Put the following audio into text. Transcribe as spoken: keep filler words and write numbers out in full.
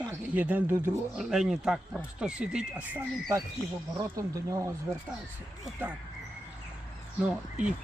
Так, один до другого. Ленін так просто сидить, а Сталін так півоборотом до нього звертався. Отак. Ну, і.